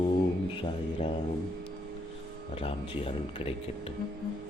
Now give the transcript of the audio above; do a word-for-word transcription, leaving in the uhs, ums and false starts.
ஓம் சாய்ராம். ராம்ஜி அருள் கிடைக்கட்டும்.